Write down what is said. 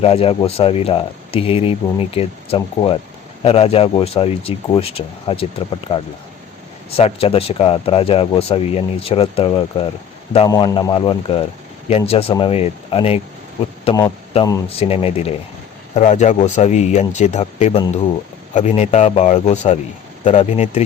राजा गोसावीला तिहेरी भूमिकेत चमकवत राजा गोसावीची गोष्ट हा चित्रपट काढला. 60च्या दशकात राजा गोसावी यांनी शरद तळवलकर, दामू अण्णा मालवणकर यांच्यासमवेत अनेक उत्तमोत्तम सिनेमे दिले. राजा गोसावी यांचे धाकटे बंधू अभिनेता बाळ गोसावी, तर अभिनेत्री.